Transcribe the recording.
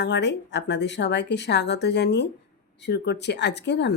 রান্নাঘরে আপনাদের সবাইকে স্বাগত জানিয়ে শুরু করছি আজকের রান্না।